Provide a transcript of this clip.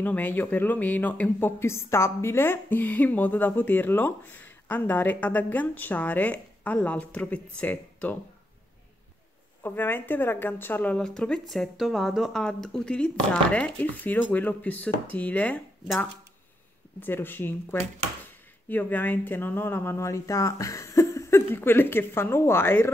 Meglio, perlomeno è un po' più stabile, in modo da poterlo andare ad agganciare all'altro pezzetto. Ovviamente per agganciarlo all'altro pezzetto vado ad utilizzare il filo quello più sottile da 0,5. Io ovviamente non ho la manualità di quelle che fanno wire.